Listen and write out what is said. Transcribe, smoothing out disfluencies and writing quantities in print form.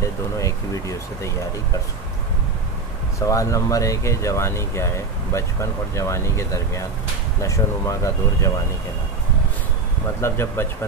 दोनों एक ही वीडियो से तैयारी कर सकते हैं। सवाल नंबर 1 है, जवानी क्या है? बचपन और जवानी के दरमियान नशोनुमा का दौर जवानी कहलाता है। मतलब जब बचपन।